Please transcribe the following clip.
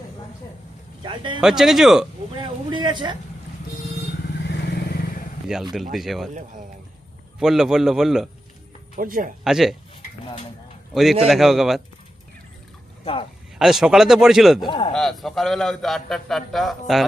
হচ্ছে কিছু? উবড়ে গেছে। জাল তুলতেছে এবার। পড়লো পড়লো পড়লো। আছে ওই দিকটা দেখা হোক আবার। আরে সকালে তো পড়েছিল তো। হ্যাঁ, সকালবেলা হয়তো 8টা 8টা। তাহলে।